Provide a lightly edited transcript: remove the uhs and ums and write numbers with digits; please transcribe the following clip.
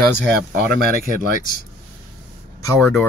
Does have automatic headlights, power door.